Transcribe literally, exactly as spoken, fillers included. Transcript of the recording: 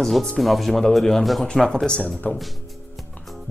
Os outros spin-offs de Mandaloriano vai continuar acontecendo. Então,